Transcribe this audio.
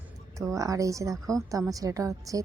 তো আর এই যে দেখো, তো আমার ছেলেটা হচ্ছে।